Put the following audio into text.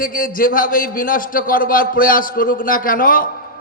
থেকে যেভাবেই বিনষ্ট করবার প্রয়াস করুক না কেন,